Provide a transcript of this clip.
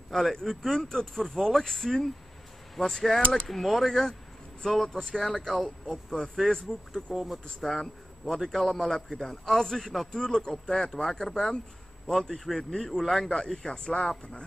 Allee, u kunt het vervolg zien. Waarschijnlijk morgen zal het waarschijnlijk al op Facebook te komen te staan wat ik allemaal heb gedaan. Als ik natuurlijk op tijd wakker ben, want ik weet niet hoe lang dat ik ga slapen. Hè.